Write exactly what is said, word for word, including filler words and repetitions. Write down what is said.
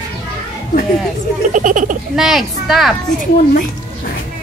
Yes. Next, stop. នេះធ្ងន់ម៉េច?